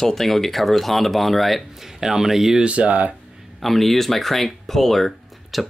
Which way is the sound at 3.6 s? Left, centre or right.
Centre.